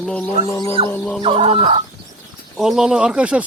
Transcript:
Allah Allah Allah Allah Allah Allah Allah. Allah Allah arkadaşlar.